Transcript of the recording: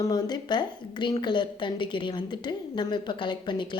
நம்ம வந்து இப்போ க்ரீன் கலர் தண்டு கீரையை வந்துட்டு நம்ம இப்போ கலெக்ட் பண்ணிக்கலாம்.